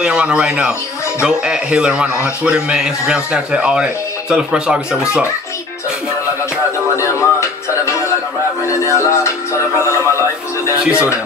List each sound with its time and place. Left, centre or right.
0.0 s a man's voice: centre
7.0 s music: left
10.8 s a man's voice: centre